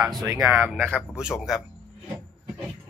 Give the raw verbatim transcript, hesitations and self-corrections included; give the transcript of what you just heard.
สวยงามนะครับคุณผู้ชมครับ